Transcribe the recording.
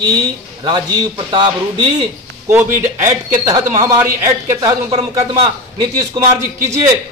कि Rajiv Pratap Rudy Covid act के तहत, महामारी एक्ट के तहत उन पर मुकदमा नीतीश कुमार जी कीजिए।